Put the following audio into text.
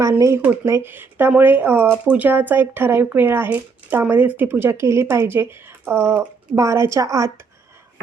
मान्यही होत नाही. त्यामुळे पूजाचा एक ठराविक वेळ आहे, त्यामध्येच ती पूजा केली पाहिजे, 12च्या आत.